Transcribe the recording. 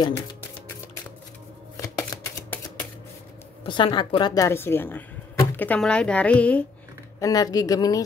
Pesan akurat dari si dianya. Kita mulai dari energi Gemini.